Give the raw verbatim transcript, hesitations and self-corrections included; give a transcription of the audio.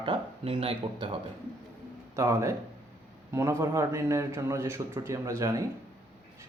নির্ণয় করতে হবে। তাহলে মুনাফার হার নির্ণয়ের জন্য যে সূত্রটি আমরা জানি।